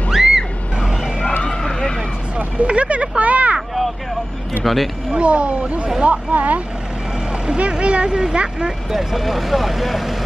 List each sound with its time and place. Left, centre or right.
0.1 s a sound: centre
2.3 s vehicle: right
3.5 s vehicle: centre
4.7 s speech: centre
5.1 s speech: right
6.0 s speech: right
7.8 s speech: right
8.9 s speech: centre